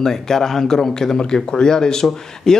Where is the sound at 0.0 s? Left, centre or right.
Centre.